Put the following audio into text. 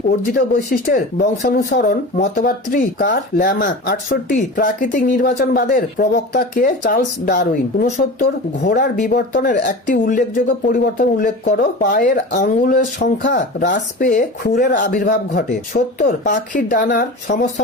অর্জিত বৈশিষ্ট্যের বংশানুসরণ মতবাদটি কার? ল্যামার্ক। 68, প্রাকৃতিক নির্বাচনবাদের প্রবক্তা কে? Charles Darwin. 69, ঘোড়ার বিবর্তনের একটি উল্লেখযোগ্য পরিবর্তন উল্লেখ করো। পায়ের আঙ্গুলের সংখ্যা হ্রাস পেয়ে খুরের আবির্ভাব ঘটে। 70, পাখির ডানার সমস্ত